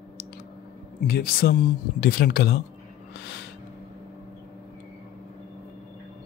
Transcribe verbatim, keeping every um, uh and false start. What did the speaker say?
Give some different color.